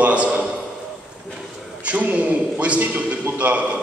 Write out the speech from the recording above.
Ласка. Чому? Поясніть от депутатам.